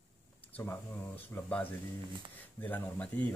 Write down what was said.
Insomma, sulla base della normativa.